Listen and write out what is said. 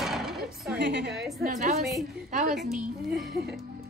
Sorry, you guys. No, that was me.